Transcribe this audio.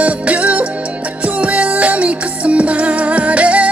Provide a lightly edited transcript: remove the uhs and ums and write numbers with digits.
You, but you really love me 'cause somebody.